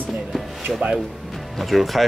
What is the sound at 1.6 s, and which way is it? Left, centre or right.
Speech, centre.